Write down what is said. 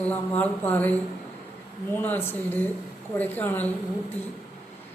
Valparai, Munnar side, Kodaikanal, Ooty.